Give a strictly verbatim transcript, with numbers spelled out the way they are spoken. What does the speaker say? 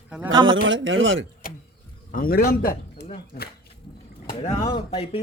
മാറ് മാറ് മോളെ, ഞങ്ങള് മാറ്. അങ്ങോട്ട് കമത്തെ. എടാ, ആ പൈപ്പ്.